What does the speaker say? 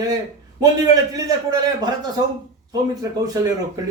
ಒಂದು ವೇಳೆ ತಿಳಿದ ಕೂಡಲೇ ಭರತ ಸೌಮಿತ್ರ ಕೌಶಲ್ಯರು.